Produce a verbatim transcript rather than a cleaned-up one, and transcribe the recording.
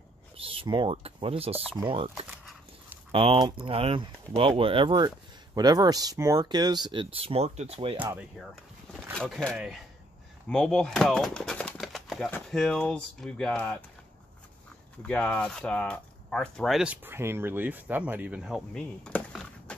Smork. What is a smork? Um, I don't, well, whatever, whatever a smork is, it smorked its way out of here. Okay. Mobile help. Got pills. We've got, we got, uh, arthritis pain relief. That might even help me.